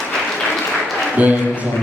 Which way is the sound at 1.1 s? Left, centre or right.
Right.